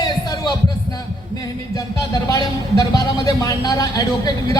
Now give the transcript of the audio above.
सर्व प्रश्न नेहमी जनता दरबारामध्ये मांडणारा ॲडव्होकेट.